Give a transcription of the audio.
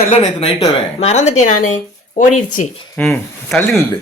இல்ல, நேத்து நைட் அவன். மறந்துட்டேன் நானு, ஓடிடுச்சு. தள்ளி நில்லு.